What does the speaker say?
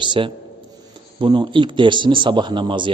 Bunun ilk dersini sabah namazı.